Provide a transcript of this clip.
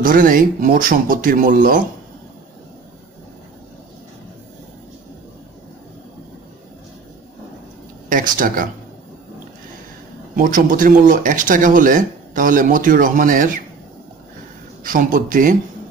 ধরে নেই মোট সম্পত্তির মূল্য এক্স টাকা। মোট সম্পত্তির মূল্য এক্স টাকা হলে তাহলে মতিউর রহমানের সম্পত্তি।